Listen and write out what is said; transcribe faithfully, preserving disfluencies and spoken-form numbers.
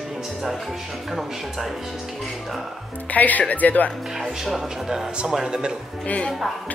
现在可是可能是在 Cheesecake 的开始的阶段。开始了，或者的 somewhere in the middle。嗯。